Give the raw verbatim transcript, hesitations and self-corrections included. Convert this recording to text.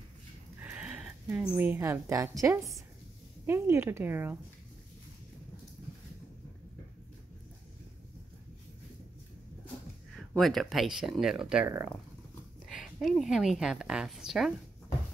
And we have Duchess. Hey, little Daryl. What a patient little Daryl. And here we have Astra.